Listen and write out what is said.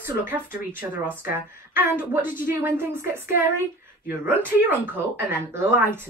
To look after each other, Oscar. And what did you do when things get scary? You run to your uncle and then lie to